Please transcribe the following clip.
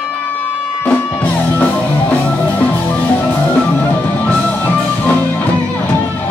(no speech)